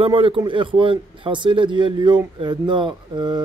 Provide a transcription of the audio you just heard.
السلام عليكم الاخوان. الحصيلة ديال اليوم عندنا.